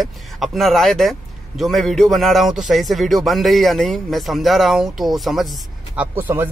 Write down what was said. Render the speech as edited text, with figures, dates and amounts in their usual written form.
अपना राय दें। जो मैं वीडियो बना रहा हूँ तो सही से वीडियो बन रही है या नहीं, मैं समझा रहा हूँ तो आपको समझ।